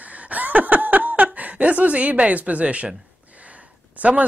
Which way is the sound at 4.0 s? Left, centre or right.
Right.